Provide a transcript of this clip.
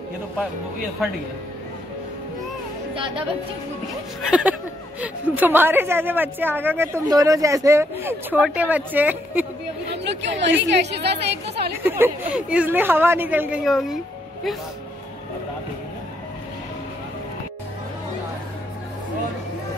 ये तो ये फट गया। ज्यादा बच्चे कूद गए। तुम्हारे जैसे बच्चे आ गए, तुम दोनों जैसे छोटे बच्चे। हम लोग क्यों मरी गए? शिजा से एक तो साल इसलिए हवा निकल गई होगी।